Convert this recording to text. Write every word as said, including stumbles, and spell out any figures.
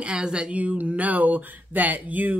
As that you know that you